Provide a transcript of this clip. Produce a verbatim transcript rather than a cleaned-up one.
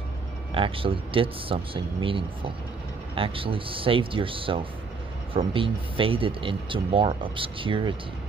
Actually did something meaningful. Actually saved yourself from being faded into more obscurity.